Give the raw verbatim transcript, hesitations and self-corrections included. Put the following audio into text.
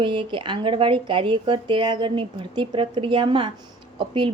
જોઈએ કે આંગણવાડી કાર્યકર તેડાગરની ભરતી પ્રક્રિયામાં અપીલ.